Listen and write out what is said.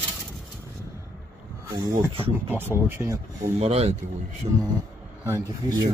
Он вот щуп. Масла вообще нет. Он марает его и все. Ну, антифриз.